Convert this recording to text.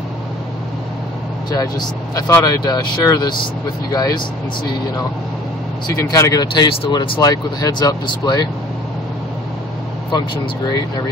Yeah, I thought I'd share this with you guys and see, you know, so you can kind of get a taste of what it's like with a heads-up display. Functions great and everything.